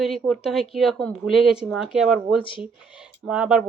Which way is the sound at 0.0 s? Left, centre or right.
Centre.